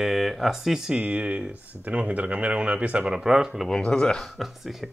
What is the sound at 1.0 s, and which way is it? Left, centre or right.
Speech, right.